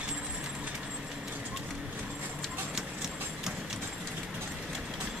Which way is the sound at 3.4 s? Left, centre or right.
Centre.